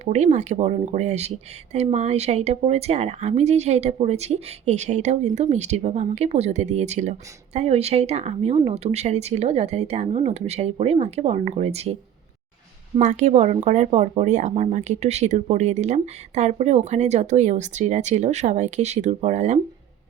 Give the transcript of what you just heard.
পরেই মাকে বরণ করে আসি। তাই মা এই শাড়িটা পরেছে, আর আমি যেই শাড়িটা পরেছি এই শাড়িটাও কিন্তু মিষ্টির বাবা আমাকে পুজোতে দিয়েছিল। তাই ওই শাড়িটা আমিও নতুন শাড়ি ছিল, যথারীতি আমিও নতুন শাড়ি পরে মাকে বরণ করেছি। মাকে বরণ করার পরপরই আমার মাকে একটু সিঁদুর পরিয়ে দিলাম। তারপরে ওখানে যত স্ত্রীরা ছিল সবাইকে সিঁদুর পরালাম।